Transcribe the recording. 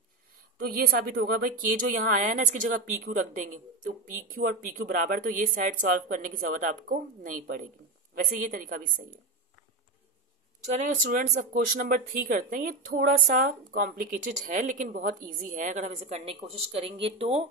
तो ये साबित होगा भाई के जो यहाँ आया है ना इसकी जगह PQ रख देंगे, तो PQ और PQ बराबर, तो ये साइड सॉल्व करने की जरूरत आपको नहीं पड़ेगी। वैसे ये तरीका भी सही है। चलें स्टूडेंट्स अब क्वेश्चन नंबर 3 करते हैं। ये थोड़ा सा कॉम्प्लिकेटेड है लेकिन बहुत इजी है, अगर हम इसे करने की कोशिश करेंगे तो।